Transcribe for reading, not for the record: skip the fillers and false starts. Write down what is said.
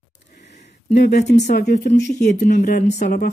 Növbəti misal götürmüşük. 7 nömrəli misala bax.